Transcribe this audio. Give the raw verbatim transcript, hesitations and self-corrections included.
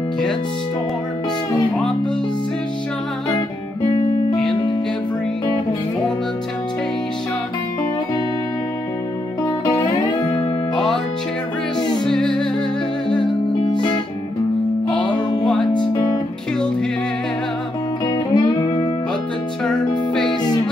Against storms of opposition and every form of temptation, our cherished sins are what killed him. But the turned face.